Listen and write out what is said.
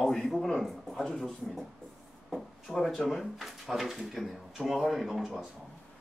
이 부분은 아주 좋습니다. 추가 배점을 받을 수 있겠네요. 종어 활용이 너무 좋아서.